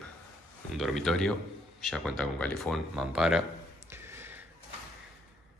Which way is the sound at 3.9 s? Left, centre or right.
Centre.